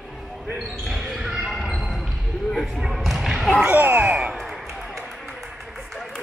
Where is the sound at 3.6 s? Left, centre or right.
Right.